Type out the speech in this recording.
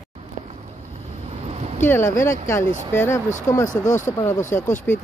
Κύριε Αλαβέρα, καλησπέρα. Βρισκόμαστε εδώ στο παραδοσιακό σπίτι.